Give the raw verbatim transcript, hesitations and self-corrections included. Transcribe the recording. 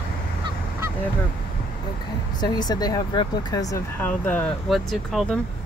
They have a, okay. So he said they have replicas of how the, what do you call them?